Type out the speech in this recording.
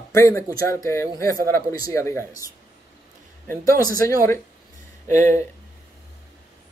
Pena escuchar que un jefe de la policía diga eso. Entonces, señores,